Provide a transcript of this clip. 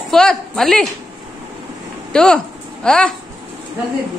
4 మళ్ళీ 2.